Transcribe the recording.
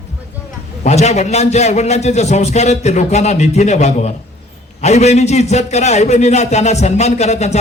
माझ्या वडिलांचे, आई वडिलांचे जे संस्कार आहेत ते लोकांना नीतीने वागवा, आई बहिणीची इज्जत करा, आई बहिणींना त्यांना सन्मान करा, त्यांचा.